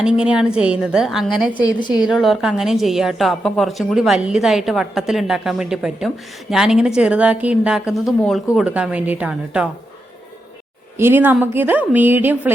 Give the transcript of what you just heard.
ഞാനിങ്ങനെയാണ് ചെയ്യുന്നത്. അങ്ങനെ ചെയ്ത് ശീലമുള്ളവർക്ക് അങ്ങനെയും ചെയ്യാം കേട്ടോ. അപ്പം കുറച്ചും കൂടി വലുതായിട്ട് വട്ടത്തിൽ ഉണ്ടാക്കാൻ വേണ്ടി പറ്റും. ഞാനിങ്ങനെ ചെറുതാക്കി ഉണ്ടാക്കുന്നത് മോൾക്ക് കൊടുക്കാൻ വേണ്ടിയിട്ടാണ് കേട്ടോ. ഇനി നമുക്കിത് മീഡിയം